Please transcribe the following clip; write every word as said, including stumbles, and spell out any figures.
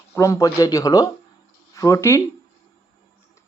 ক্রম পর্যায়টি হলো প্রোটিন।